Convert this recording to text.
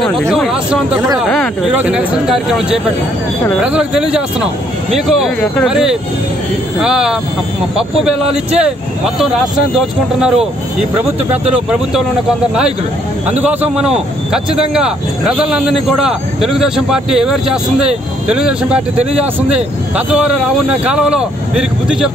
మొత్తం రాష్ట్రం అంతా కూడా ఈరోజు నిరసన కార్యక్రమం చేపట్టాం. ప్రజలకు తెలియజేస్తున్నాం, మీకు మరి పప్పు బెల్లాలు ఇచ్చి మొత్తం రాష్ట్రాన్ని దోచుకుంటున్నారు ఈ ప్రభుత్వ పెద్దలు, ప్రభుత్వంలో ఉన్న కొందరు నాయకులు. అందుకోసం మనం ఖచ్చితంగా ప్రజలందరినీ కూడా తెలుగుదేశం పార్టీ అవేర్ చేస్తుంది, తెలుగుదేశం పార్టీ తెలియజేస్తుంది. తద్వారా రానున్న కాలంలో వీరికి బుద్ధి చెప్తుంది.